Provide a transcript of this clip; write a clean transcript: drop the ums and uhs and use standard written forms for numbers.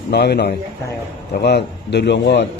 น้อยไปหน่อย ใช่ครับ แต่ว่าโดยรวมก็